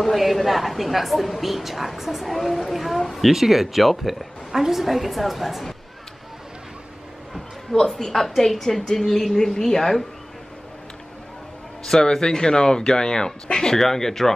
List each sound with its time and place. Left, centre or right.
0.0 s a woman's voice: centre
7.7 s speech: centre
11.8 s speech: centre